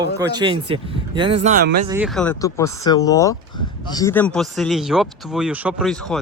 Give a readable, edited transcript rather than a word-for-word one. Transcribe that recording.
Вовкочинці. Я не знаю, ми заїхали тупо село, їдемо по селі, йоп твою, що происходит?